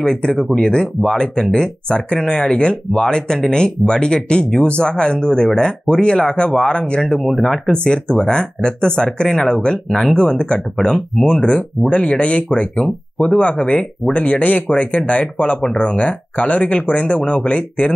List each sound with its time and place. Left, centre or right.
0.0 s speech: centre
7.2 s speech: centre
10.1 s speech: left